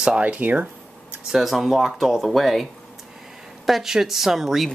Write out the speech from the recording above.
Side here. It says unlocked all the way. Betcha it's some